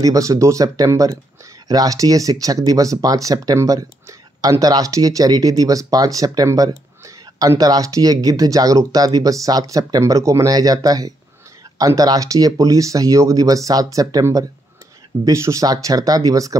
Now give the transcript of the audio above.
दिवस 2 सितंबर, राष्ट्रीय शिक्षक दिवस 5 सितंबर, अंतर्राष्ट्रीय चैरिटी दिवस 5 सितंबर, अंतर्राष्ट्रीय गिद्ध जागरूकता दिवस 7 सितंबर को मनाया जाता है। अंतर्राष्ट्रीय पुलिस सहयोग दिवस 7 सितंबर, विश्व साक्षरता दिवस।